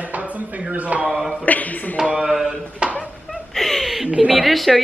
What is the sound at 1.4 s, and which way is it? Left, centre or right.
Speech, left.